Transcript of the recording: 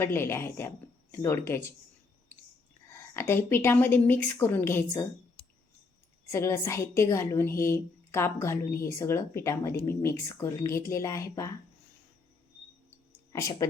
पडलेले आहे त्या दोडक्याचे. आता हे पिठामध्ये मिक्स करून घ्यायचं. सगळं साहित्य घालून, हे काप घालून हे सगळं पिठामध्ये मी मिक्स करून घेतलेलं आहे. पहा, अशा.